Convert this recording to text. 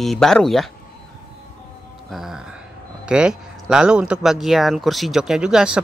baru ya. Nah, oke. Lalu untuk bagian kursi joknya juga.